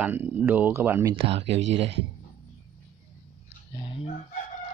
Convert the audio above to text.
Bạn đố các bạn mình thả kiểu gì đây? Đấy.